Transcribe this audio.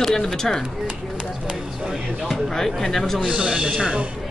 The end of the turn. Right? Pandemic's only until the end of the turn.